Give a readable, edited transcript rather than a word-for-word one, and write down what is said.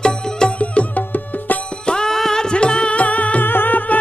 पाछला।